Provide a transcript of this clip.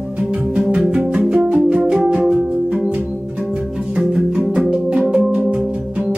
(no speech)